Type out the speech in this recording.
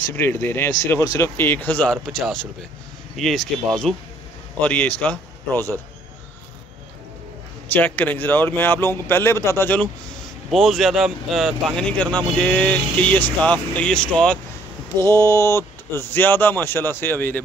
Rate दे रहे हैं सिर्फ और सिर्फ 1050 रुपये। ये इसके बाजू और ये इसका ट्राउज़र चेक करें ज़रा। और मैं आप लोगों को पहले बताता चलूँ, बहुत ज़्यादा तंग नहीं करना मुझे कि ये स्टॉक बहुत ज़्यादा माशाल्लाह से अवेलेबल।